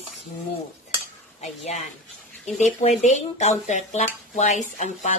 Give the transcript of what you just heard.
Smooth. Ayan. Hindi pwedeng counterclockwise ang pag